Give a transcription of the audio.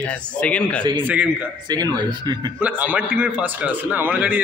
Second car. Second car. Second wife. মানে আমার টিমের ফার্স্ট কার আছে না, আমার গাড়ি।